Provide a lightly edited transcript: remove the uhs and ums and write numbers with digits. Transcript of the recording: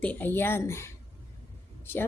Ayan.